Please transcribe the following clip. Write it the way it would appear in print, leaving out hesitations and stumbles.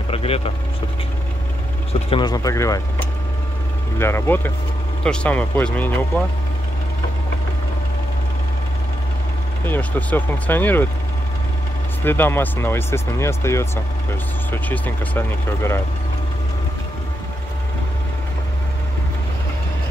Прогрето, все-таки нужно прогревать для работы. То же самое по изменению угла. Видим, что все функционирует. Следа масляного, естественно, не остается. То есть все чистенько, сальники убирают.